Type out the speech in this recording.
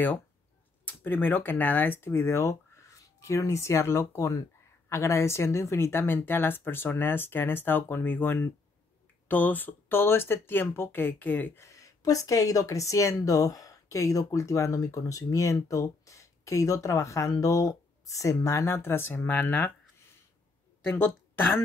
Primero que nada, este video quiero iniciarlo con agradeciendo infinitamente a las personas que han estado conmigo en todo este tiempo que he ido creciendo, que he ido cultivando mi conocimiento, que he ido trabajando semana tras semana. Tengo